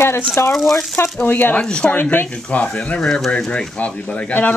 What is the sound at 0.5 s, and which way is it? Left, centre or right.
Speech, centre.